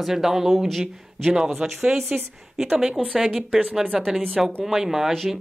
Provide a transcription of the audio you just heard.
Fazer download de novas watch faces e também consegue personalizar a tela inicial com uma imagem.